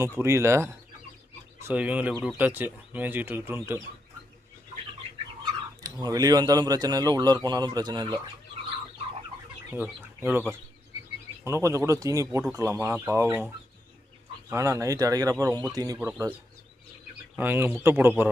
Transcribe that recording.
புரியல. ஸோ இவங்களை இப்படி விட்டாச்சு மேய்ஞ்சிக்கிட்டு இருக்கட்டும்ன்ட்டு. அவங்க வெளியே வந்தாலும் பிரச்சனை இல்லை, உள்ளார போனாலும் பிரச்சனை இல்லை. எவ்வளோ பார், இன்னும் கொஞ்சம் கூட தீனி போட்டு விட்றலாமா? பாவம். ஆனால் நைட் அடைக்கிறப்ப ரொம்ப தீனி போடக்கூடாது. இங்கே முட்டை போட போகிறோம்.